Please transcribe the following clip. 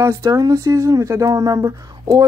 During the season, which I don't remember, or